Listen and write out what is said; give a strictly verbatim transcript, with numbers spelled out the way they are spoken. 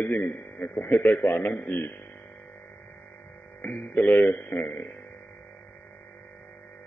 ยิ่งไกลไปกว่านั้นอีก ก็เลย